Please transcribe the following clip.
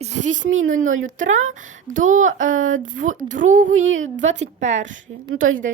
З 8:00 утра до 2:21. Ну, то есть десь.